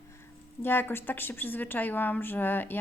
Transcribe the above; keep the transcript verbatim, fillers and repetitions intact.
Ja jakoś tak się przyzwyczaiłam, że ja